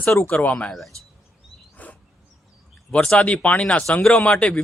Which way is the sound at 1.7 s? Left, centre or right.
Left.